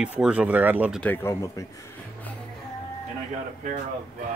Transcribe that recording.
4s over there I'd love to take home with me. And I got a pair of